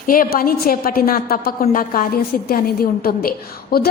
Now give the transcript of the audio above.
ఏ పని చేపట్టినా తప్పకుండా కార్యసిద్ధి అనేది ఉంటుంది.